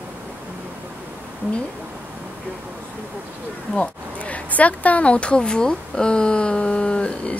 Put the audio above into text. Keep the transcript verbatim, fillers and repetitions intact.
Mi. Bon. Certains d'entre vous euh,